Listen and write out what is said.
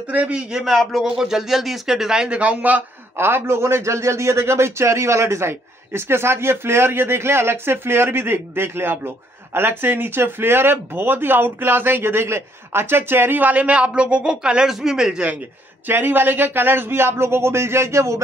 जितने भी ये मैं आप लोगों को जल्दी जल्दी इसके डिजाइन दिखाऊंगा, आप लोगों ने जल्दी जल्दी ये देखें भाई चेरी वाला डिजाइन, इसके साथ ये फ्लेयर ये देख लें, अलग से फ्लेयर भी देख लें आप लोग, अलग से नीचे फ्लेयर है, बहुत ही आउट क्लास है, ये देख लें। अच्छा चेरी वाले में आप लोगों को कलर्स भी मिल जाएंगे, चेरी वाले के कलर्स भी आप लोगों को मिल जाएंगे, वो।